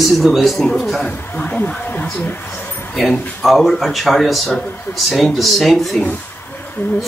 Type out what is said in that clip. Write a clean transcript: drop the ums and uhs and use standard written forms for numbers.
This is the wasting of time. And our acharyas are saying the same thing.